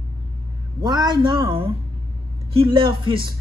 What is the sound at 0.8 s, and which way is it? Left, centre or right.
Speech, centre.